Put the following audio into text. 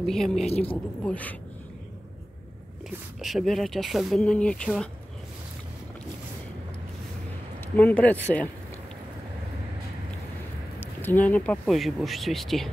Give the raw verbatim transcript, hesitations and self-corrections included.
Объем я не буду больше. Тут собирать особенно нечего. Монбреция. Ты, наверное, попозже будешь цвести.